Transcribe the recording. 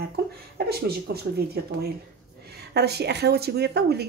معكم باش ما يجيكمش الفيديو طويل. راه شي اخوات يقولوا طولي.